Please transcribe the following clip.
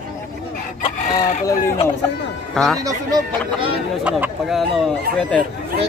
Pulang linaw. Ha? Linaw sunog, bandera. Linaw sunog. Pag ano, sweater.